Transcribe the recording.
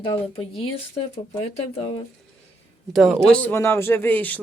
Дали поїсти, попити дали. Да, ось вона вже вийшла.